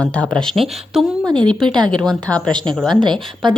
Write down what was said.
ಪ್ರಶ್ನೆ, ತುಂಬಾ ರಿಪೀಟ್ ಆಗಿರುವಂತಹ ಪ್ರಶ್ನೆಗಳು. ಅಂದರೆ ಪದೇ.